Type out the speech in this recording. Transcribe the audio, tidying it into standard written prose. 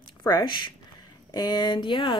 fresh. And yeah,